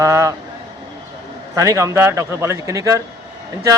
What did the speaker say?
स्थानिक आमदार डॉक्टर बालाजी किणीकर यांच्या.